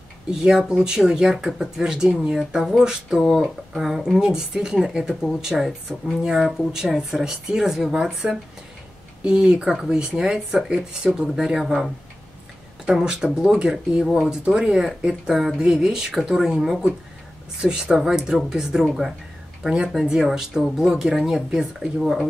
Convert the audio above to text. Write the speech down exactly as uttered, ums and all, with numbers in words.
Я получила яркое подтверждение того, что э, у меня действительно это получается. У меня получается расти, развиваться. И, как выясняется, это все благодаря вам. Потому что блогер и его аудитория – это две вещи, которые не могут существовать друг без друга. Понятное дело, что блогера нет без его